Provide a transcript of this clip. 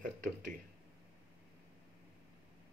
Activity.